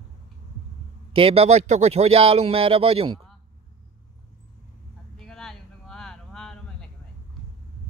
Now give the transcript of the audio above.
Képbe vagytok, hogy hogy állunk, merre vagyunk? Hát még a lányoknak van 3-3, meg nekem egy.